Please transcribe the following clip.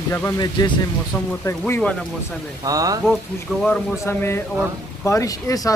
जब में जैसे मौसम होता है वही वाला मौसम है। हाँ। बहुत खुशगवार मौसम है और बारिश ऐसा।